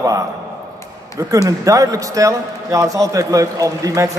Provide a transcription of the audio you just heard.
Waren. We kunnen duidelijk stellen, ja, het is altijd leuk om die mensen.